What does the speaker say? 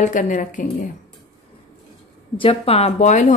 करने रखेंगे। जब बॉयल।